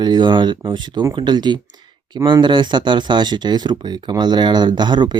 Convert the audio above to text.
2902 क्विंटलची. किमान दर आहे 7,640 रुपये, कमाल दर आहे 8,010 रुपये.